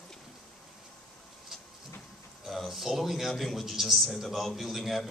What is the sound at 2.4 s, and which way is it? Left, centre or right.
A man's voice, centre.